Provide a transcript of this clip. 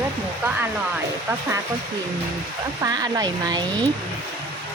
ลือดหมูก็อร่อย ป้าฟ้าก็กิน ป้าฟ้าอร่อยไหม